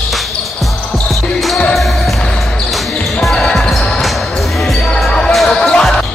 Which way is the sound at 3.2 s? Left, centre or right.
Centre.